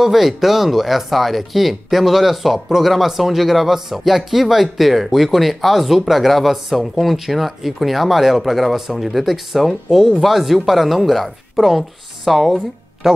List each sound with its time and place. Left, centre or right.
0.0 s speech: centre
13.0 s speech: centre